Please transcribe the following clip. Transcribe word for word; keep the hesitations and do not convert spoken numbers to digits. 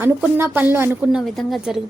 అనుకున్న పనులు అనుకున్న విధంగా జరిగి.